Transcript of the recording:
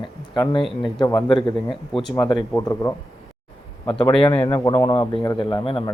கன்று இன்றைக்கி தான் வந்திருக்குதுங்க. பூச்சி மாத்திரை போட்டிருக்கிறோம். மற்றபடியான என்ன குணம் அப்படிங்கிறது எல்லாமே நம்ம.